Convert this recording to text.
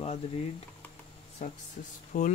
Read successful.